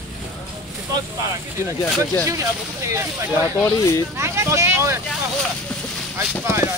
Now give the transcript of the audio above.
一包100啦，进来进来进来。亚多利鱼。一包一包的，100好啦，来100来。